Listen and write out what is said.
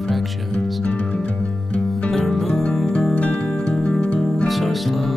Fractions. Their moods are slow.